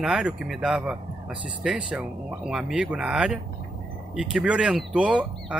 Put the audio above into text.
Que me dava assistência, um amigo na área, e que me orientou a